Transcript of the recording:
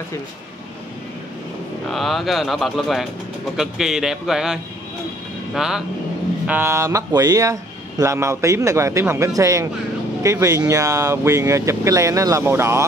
Đó, rất là nổi bật luôn các bạn, và cực kỳ đẹp các bạn ơi. Đó, mắt quỷ á, là màu tím nè các bạn, tím hồng cánh sen. Cái viền chụp cái len á là màu đỏ.